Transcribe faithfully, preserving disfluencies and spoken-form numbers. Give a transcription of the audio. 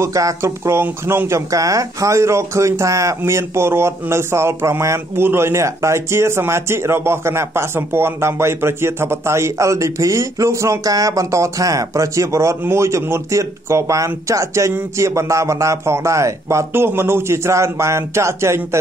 ការគ្រប់គ្រងក្នុងចំការ ហើយរកឃើញថាមានពលរដ្ឋនៅសល់ប្រមាណបួនរយនាក់ ដែលជាសមាជិករបស់គណៈបក្សសម្ព័ន្ធដើម្បីប្រជាធិបតេយ្យ L D P។ លោកស្នងការបន្តថា ប្រជាពលរដ្ឋមួយចំនួនទៀតក៏បានចាក់ចេញជាបណ្ដាបណ្ដាផងដែរ បើទោះមនុស្សជាច្រើនបានចាក់ចេញទៅ។